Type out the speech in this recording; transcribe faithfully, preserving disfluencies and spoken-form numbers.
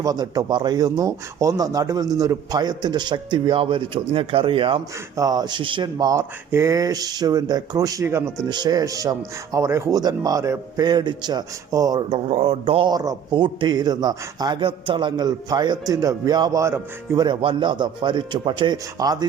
വന്നിട്ട് പറയുന്നു, ഒന്ന്, നടുവിൽ നിന്നൊരു ഭയത്തിന്റെ ശക്തി വ്യാപരിച്ചു. നിങ്ങൾക്കറിയാം, ആ, ശിഷ്യന്മാർ യേശുവിന്റെ ക്രൂശീകരണത്തിന് ശേഷം അവർ യഹൂദന്മാരെ പേടിച്ച് ഓ, ഡോറ് പൂട്ടിയിരുന്ന അകത്തളങ്ങൾ ഭയത്തിന്റെ വ്യാപാരം ഇവരെ വല്ലാതെ ഭരിച്ചു. പക്ഷേ.